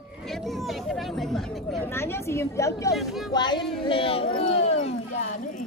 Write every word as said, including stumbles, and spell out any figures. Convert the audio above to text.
Nanya sih yang jauh.